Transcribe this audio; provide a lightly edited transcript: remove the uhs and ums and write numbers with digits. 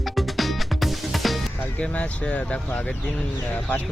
কালকের ম্যাচ দেখো, আগের দিন ফার্স্ট।